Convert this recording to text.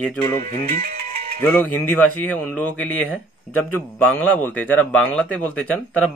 ये जो लोग हिंदी भाषी है उन लोगों के लिए है। जब जो बांग्ला बोलते हैं, যারা বাংলাতে বলতে চান তারা।